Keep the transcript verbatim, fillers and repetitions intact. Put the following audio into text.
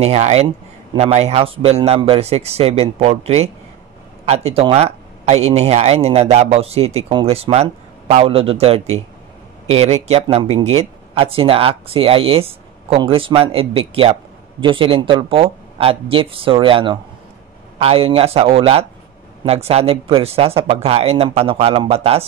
Inihain na may House Bill number six seven four three at ito nga ay inihain ni na Davao City Congressman Paolo Duterte, Eric Yap ng Benguet at sina A C I S Congressman Edvic Yap, Jocelyn Tulfo at Jeff Soriano. Ayon nga sa ulat, nagsanib pwersa sa paghain ng panukalang batas.